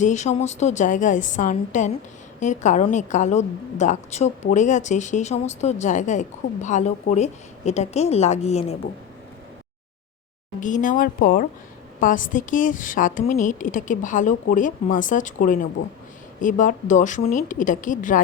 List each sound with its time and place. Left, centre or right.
0.0 s a woman's voice: left
10.6 s speech: left